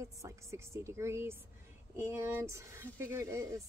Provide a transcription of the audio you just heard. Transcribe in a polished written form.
It's like 60 degrees, and I figured it is